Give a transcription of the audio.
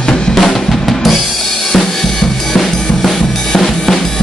(no speech)